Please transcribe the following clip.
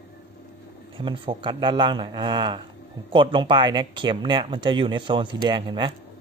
ให้มันโฟกัสด้านล่างหน่อยผมกดลงไปเนี่ยเข็มเนี่ยมันจะอยู่ในโซนสีแดงเห็นไหม